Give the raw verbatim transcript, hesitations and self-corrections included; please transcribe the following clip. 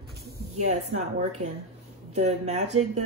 Yeah, it's not working. The magic that